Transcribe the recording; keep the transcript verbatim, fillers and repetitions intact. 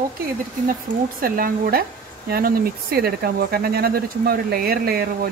Soak ചെയ്തിരിക്കുന്ന fruits എല്ലാം കൂടെ ഞാനൊന്ന് മിക്സ് ചെയ്തെടുക്കാൻ പോവാം. കാരണം ഞാനതൊരു ചുമ്മാ ഒരു ലെയർ ലെയർ പോലെ.